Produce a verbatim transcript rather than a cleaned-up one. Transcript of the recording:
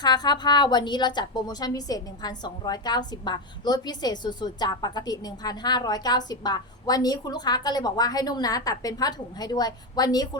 ค่าค่าผ้าวันนี้เราจัดโปรโมชั่นพิเศษ พันสองร้อยเก้าสิบ บาท ลดพิเศษสุดๆ จากปกติ พันห้าร้อยเก้าสิบ บาท วันนี้คุณลูกค้าก็เลยบอกว่าให้นุ่มนะตัดเป็นผ้าถุงให้ด้วย วันนี้คุณ